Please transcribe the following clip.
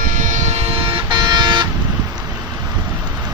(no speech)